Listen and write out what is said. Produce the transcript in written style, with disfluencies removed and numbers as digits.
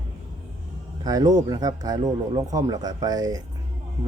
ถ่ายรูปนะครับ ถ่ายรูปลงคอมแล้วก็ไป